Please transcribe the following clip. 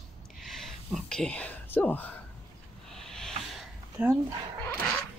Okay, so. Dann.